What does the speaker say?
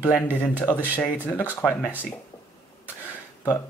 Blended into other shades, and it looks quite messy. But